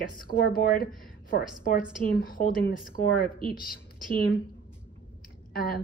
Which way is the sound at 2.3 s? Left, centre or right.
Left.